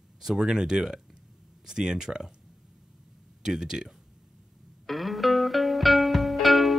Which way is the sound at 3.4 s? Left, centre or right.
Centre.